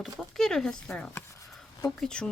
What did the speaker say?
저도 뽑기를 했어요. 뽑기.